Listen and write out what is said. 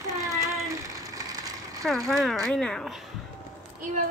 I'm gonna find out right now.